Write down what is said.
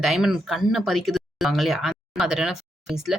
Diamond கண்ணை பறிக்குது இல்லையா, அந்த மாதிரியான சைஸில்.